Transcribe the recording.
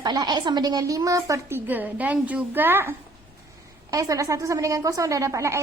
Dapatlah X sama dengan 5/3 dan juga X tolak 1 sama dengan 0 dan dapatlah.